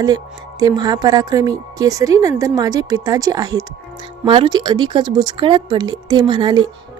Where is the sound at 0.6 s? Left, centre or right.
Centre.